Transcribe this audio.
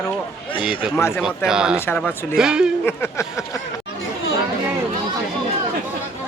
Maje mote mani saraba chulia.